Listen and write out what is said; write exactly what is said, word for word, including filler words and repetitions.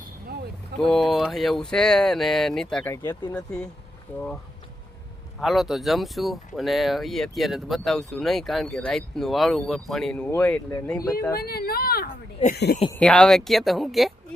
તો એવું છે ને નીતા કાંઈ કહેતી નથી. તો હાલો તો જમશું અને એ અત્યારે તો બતાવશું નહીં, કારણ કે રાતનું વાળું પાણીનું હોય એટલે નહીં બતાવ. મને ન આવડે. હવે કે તો હું કે.